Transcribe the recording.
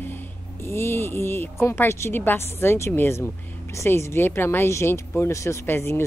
E compartilhe bastante mesmo, para vocês verem, para mais gente pôr nos seus pezinhos.